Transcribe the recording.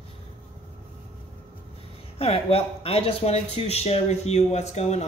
All right, well, I just wanted to share with you what's going